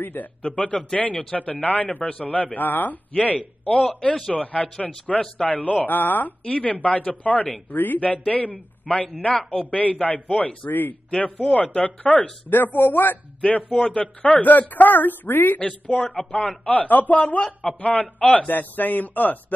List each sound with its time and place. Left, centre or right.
0.0 s a man's voice: left
0.4 s speech: left
3.9 s a woman's voice: left
6.4 s speech: left
8.3 s speech: left
10.7 s a man's voice: left
11.1 s speech: left
12.4 s a woman's voice: left
13.4 s a woman's voice: left
15.6 s a woman's voice: left